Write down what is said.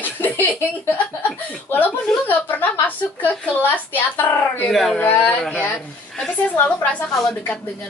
Acting. Walaupun dulu nggak pernah masuk ke kelas teater gitu kan ya. Tapi saya selalu merasa kalau dekat dengan